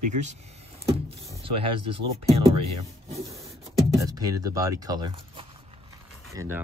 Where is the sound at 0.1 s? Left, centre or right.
Right.